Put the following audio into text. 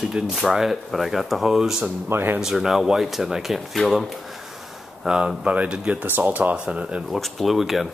Didn't dry it, but I got the hose and my hands are now white and I can't feel them. But I did get the salt off and it looks blue again.